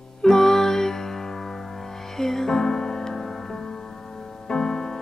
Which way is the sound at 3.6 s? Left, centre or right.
Left.